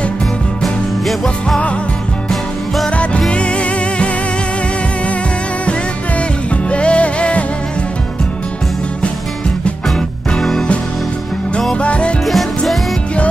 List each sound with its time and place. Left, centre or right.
3.0 s music: left
6.7 s music: left
11.8 s music: left
12.3 s music: centre